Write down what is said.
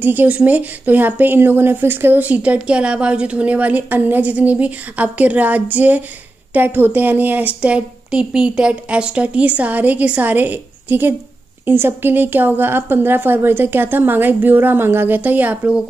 ठीक है, उसमें तो यहाँ पे इन लोगों ने फिक्स कर दो। सीटेट के अलावा आयोजित होने वाली अन्य जितने भी आपके राज्य टेट होते हैं, यानी STET, TP TET, HTET, ये सारे के सारे, ठीक है, इन सब के लिए क्या होगा, अब 15 फरवरी तक क्या था मांगा, एक ब्यौरा मांगा गया था। ये आप लोगों को।